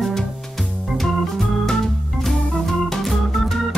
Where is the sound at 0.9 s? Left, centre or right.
Centre.